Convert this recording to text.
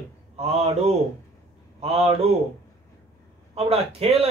ఆడు, ఆడు. అప్పుడు ఆ ఖేల్.